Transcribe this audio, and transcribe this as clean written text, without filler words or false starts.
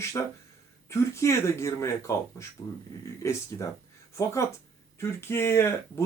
Türkiye'de girmeye kalkmış bu eskiden. Fakat Türkiye'ye bu